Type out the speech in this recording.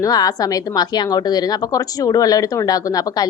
ആ സമയത്ത് മഹി അങ്ങോട്ട് വരുന്നു. അപ്പോൾ കുറച്ച് ചൂടുവെള്ളം എടുത്ത് ഉണ്ടാക്കുന്നു. അപ്പോൾ.